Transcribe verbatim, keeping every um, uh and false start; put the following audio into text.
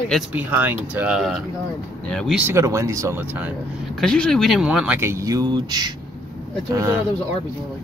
It's behind. Uh, Yeah, it's behind. Yeah, we used to go to Wendy's all the time. Because usually we didn't want like a huge. Until we found out there was an Arby's, and we're like,